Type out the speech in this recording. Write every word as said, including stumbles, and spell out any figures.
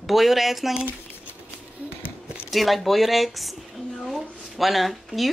Boiled eggs, Naeem? Do you like boiled eggs? No. Why not? You